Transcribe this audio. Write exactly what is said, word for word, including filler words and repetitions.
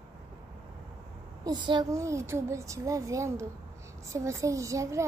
E se algum youtuber estiver vendo, se vocês já gravaram.